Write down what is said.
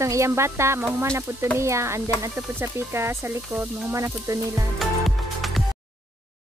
Ang iyang bata, mahuman na pud to niya, and then adto pud sa pika sa likod, mahuman na pud to nila.